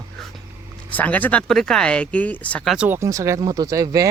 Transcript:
सांगायचं तात्पर्य काय आहे की सकाळचं वॉकिंग सगळ्यात महत्त्वाचं आहे. व्यायाम.